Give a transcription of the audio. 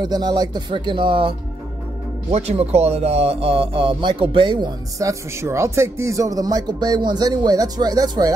Than I like the freaking, whatchamacallit, Michael Bay ones. That's for sure. I'll take these over the Michael Bay ones anyway. That's right. That's right.